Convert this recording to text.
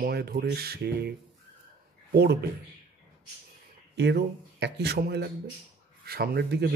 ধরে সে পড়বে, এরও একই সময় লাগবে। সামনের দিকে।